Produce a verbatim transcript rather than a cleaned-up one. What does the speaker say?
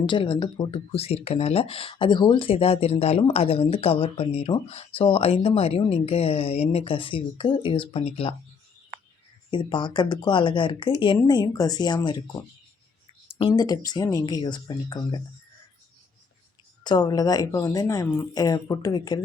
மஞ்சள் வந்து போட்டு பூசியிருக்கனால அது ஹோல்ஸ் ஏதாவது இருந்தாலும் அதை வந்து கவர் பண்ணிடும். ஸோ இந்த மாதிரியும் நீங்கள் எண்ணெய் கசிவுக்கு யூஸ் பண்ணிக்கலாம். இது பார்க்குறதுக்கும் அழகாக இருக்குது, எண்ணெயும் கசியாமல் இருக்கும். இந்த டிப்ஸையும் நீங்கள் யூஸ் பண்ணிக்கோங்க. ஸோ அவ்வளோதான். இப்போ வந்து நான் புட்டு வைக்கிறது.